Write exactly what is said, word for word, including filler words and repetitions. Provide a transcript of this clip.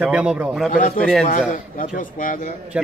Abbiamo provato. Una bella La tua esperienza. squadra, la tua squadra.